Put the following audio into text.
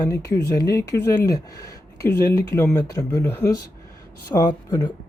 Yani 250'ye 250. 250 kilometre bölü hız saat bölü.